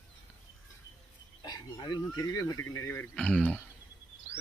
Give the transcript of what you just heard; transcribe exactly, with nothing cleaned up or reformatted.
அது இன்னும் தெரியவே மாட்டேங்குது நிறைய பேருக்கு. ம்.